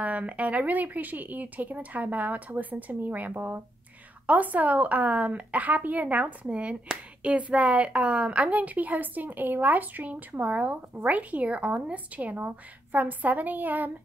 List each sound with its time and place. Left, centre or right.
0.0 s a woman's voice: right